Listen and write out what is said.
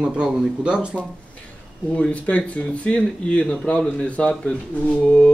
Направлений куди, Руслан? У інспекцію цін і направлений запит у